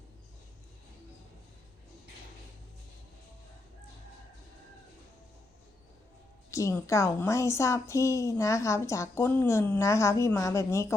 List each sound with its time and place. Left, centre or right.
6.5 s a woman's voice: centre